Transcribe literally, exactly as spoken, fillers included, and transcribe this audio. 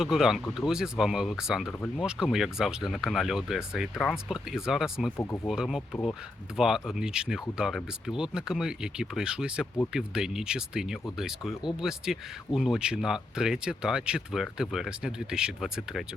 Доброго ранку, друзі! З вами Олександр Вельмошко. Ми, як завжди, на каналі Одеса і Транспорт. І зараз ми поговоримо про два нічних удари безпілотниками, які прийшлися по південній частині Одеської області у ночі на третє та четверте вересня дві тисячі двадцять третього.